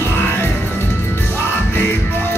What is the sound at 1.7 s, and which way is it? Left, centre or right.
Music, left.